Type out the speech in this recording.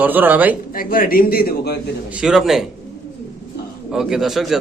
জোড়া না ভাই? একবারে ডিম দিয়ে দেবো কয়েকদিনে ভাই। শিওর আপনি? ওকে দর্শক।